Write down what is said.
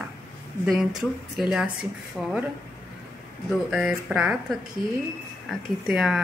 Dentro, ele é assim por fora, prata aqui. Aqui tem a